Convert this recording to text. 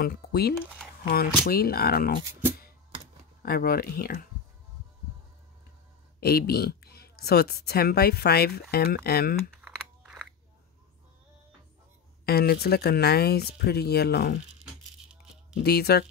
Jonquil, I don't know. I wrote it here. AB. So it's 10 by 5 mm. And it's like a nice pretty yellow. These are